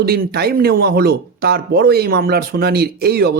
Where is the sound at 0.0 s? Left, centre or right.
Right.